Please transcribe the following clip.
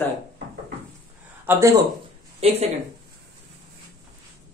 है। अब देखो एक सेकंड।